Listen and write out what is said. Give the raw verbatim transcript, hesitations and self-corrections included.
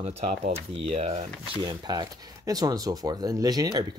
On the top of the uh, G M pack, and so on and so forth. And Legionnaire, because